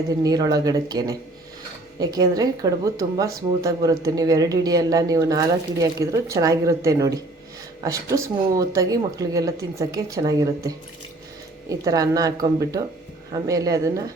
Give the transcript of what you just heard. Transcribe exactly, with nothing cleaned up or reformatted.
ಇದ್ದೀನಿ ನೀರೊಳಗಡಕ್ಕೇನೆ. ಏಕೆಂದರೆ ಕಡುಬು ತುಂಬ ಸ್ಮೂತಾಗಿ ಬರುತ್ತೆ. ನೀವು ಎರಡು ಹಿಡಿ ಅಲ್ಲ, ನೀವು ನಾಲ್ಕು ಹಿಡಿ ಹಾಕಿದರೂ ಚೆನ್ನಾಗಿರುತ್ತೆ ನೋಡಿ. ಅಷ್ಟು ಸ್ಮೂತಾಗಿ ಮಕ್ಕಳಿಗೆಲ್ಲ ತಿನ್ಸೋಕ್ಕೆ ಚೆನ್ನಾಗಿರುತ್ತೆ. ಈ ಥರ ಅನ್ನ ಹಾಕ್ಕೊಂಬಿಟ್ಟು ಆಮೇಲೆ ಅದನ್ನು.